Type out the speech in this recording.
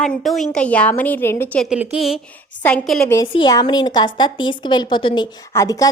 అంటూ ఇంకా యామిని రెండు చేతులకి సంకెళ్ళు వేసి యామినిని కాస్త తీసుకువెళ్ళిపోతుంది. అది కాదు.